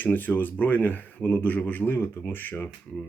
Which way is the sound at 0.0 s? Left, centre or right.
Left.